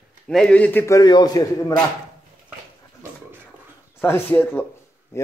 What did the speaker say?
Ne, ljudi, ti prvi ovdje, mrak. Stavi svjetlo.